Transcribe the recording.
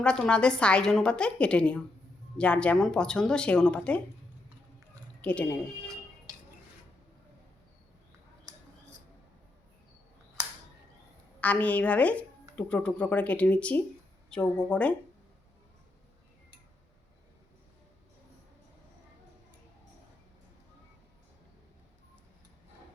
তোমরা তোমাদের সাইজ অনুপাতে কেটে নিও, যার যেমন পছন্দ সেই অনুপাতে কেটে নেবে। আমি এইভাবে টুকরো টুকরো করে কেটে নিচ্ছি, চৌকো করে।